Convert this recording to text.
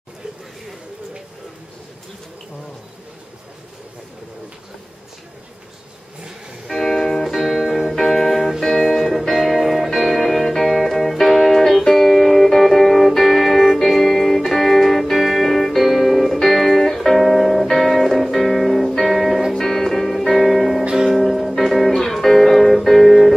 (no speech)